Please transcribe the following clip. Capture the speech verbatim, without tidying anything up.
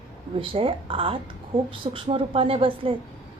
विषय आत खूप सूक्ष्म रूपाने बसलेत.